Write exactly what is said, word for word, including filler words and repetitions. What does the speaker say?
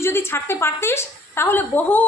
যদি ছাড়তে পারতিস তাহলে বহু।